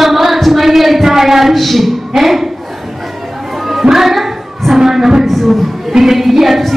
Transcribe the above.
Maana tumaini alitayarishi, eh? Maana samahani, naomba nisome. Nimenijia tu.